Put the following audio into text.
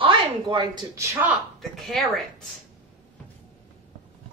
I'm going to chop the carrot.